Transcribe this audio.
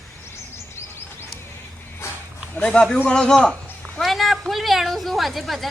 અરે ભાભી, શું કરો છો? કોઈ ના, ફૂલ વેણું છું, હજે ભજન.